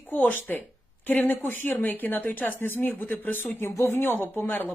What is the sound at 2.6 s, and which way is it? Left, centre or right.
A woman's voice, left.